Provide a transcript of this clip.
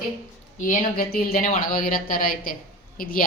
ಏನು ಗತಿ ಇಲ್ದೇನೆ ಒಣಗೋಗಿರೋ ಥರ ಐತೆ ಇದು.